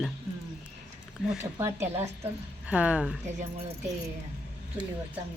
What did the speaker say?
मोठं पात्याला असतं ना. त्याच्यामुळं ते चुलीवर चांगलं.